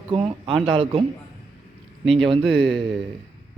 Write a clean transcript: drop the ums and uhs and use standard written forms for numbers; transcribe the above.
ஆண்டாளுக்கும் நீங்கள் வந்து.